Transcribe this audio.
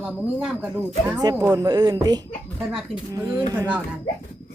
ว่าบ่มีน้ำกระดูด เป็นเสปูนมื้ออื่นติ เพิ่นว่าขึ้นพื้นเพิ่นเว้านั่น